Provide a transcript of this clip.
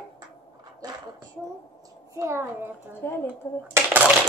Я хочу фиолетовый. Фиолетовый.